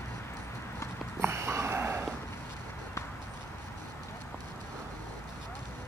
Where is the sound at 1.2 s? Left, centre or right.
Right.